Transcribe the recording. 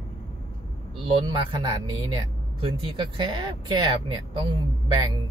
ล้นมาขนาดนี้เนี่ย พื้นที่ก็แคบแคบเนี่ยต้องแบ่ง